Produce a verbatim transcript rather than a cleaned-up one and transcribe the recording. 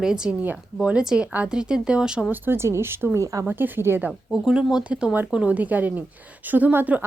জিনিয়া বলে যে আদ্রিতের দেওয়া সমস্ত জিনিস তুমি আমাকে ফিরিয়ে দাও, ওগুলোর মধ্যে তোমার কোনো অধিকারই নেই, শুধুমাত্র।